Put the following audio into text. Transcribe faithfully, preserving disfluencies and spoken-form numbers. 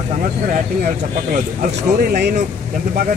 కమల్ గారి యాక్టింగ్ అది చెప్పక్కర్లేదు. ఆ స్టోరీ లైన్ ఎంత బాగా.